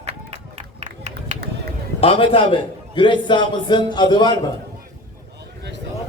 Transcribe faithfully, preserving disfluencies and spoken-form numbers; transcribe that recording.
Ahmet abi, güreş sahamızın adı var mı?